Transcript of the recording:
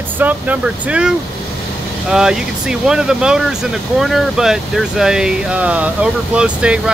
Sump number 2. You can see one of the motors in the corner, but there's a overflow state right.